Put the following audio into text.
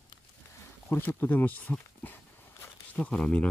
これちょっとでも下から見ない。